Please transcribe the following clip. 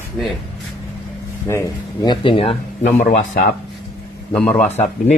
Nih, ingetin ya, nomor WhatsApp. Nomor WhatsApp ini.